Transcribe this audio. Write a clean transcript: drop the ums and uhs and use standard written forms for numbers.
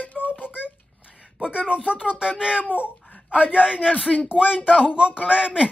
No, porque nosotros tenemos allá en el 50 jugó Clemen.